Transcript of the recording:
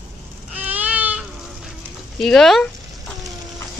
কি গো?